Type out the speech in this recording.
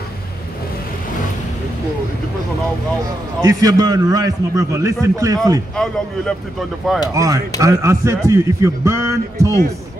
It depends on how If you burn rice, my brother, listen carefully. How long you left it on the fire. All right, I said to you, if you burn toast,